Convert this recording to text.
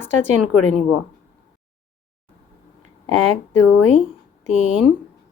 5টা চেন করে নিব। 1 2 3।